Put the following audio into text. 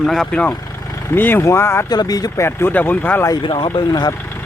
นะครับพี่น้อง มีหัวอัดจระบีอยู่8จุดเดี๋ยวผมพาไล่พี่น้องเขาเบิ้งนะครับ